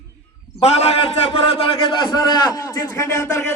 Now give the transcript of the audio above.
बालाघाटच्या पर्वत तालुक्यात असणाऱ्या चिचखंडी अंतर्गत.